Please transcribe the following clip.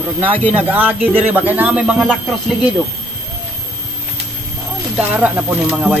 Murag nagi nag-agi dire ba kay na may mga lakras ligid oh. Ah, nagara na po ni mga.